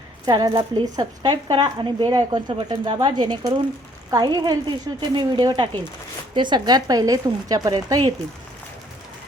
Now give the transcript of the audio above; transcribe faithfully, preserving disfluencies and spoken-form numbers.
चॅनलला please subscribe करा आणि बेल आयकॉनचं बटन दाबा, जेणेकरून काही हेल्थ इश्यूचे मी व्हिडिओ टाकेल ते सगळ्यात पहिले तुमच्यापर्यंत येतील.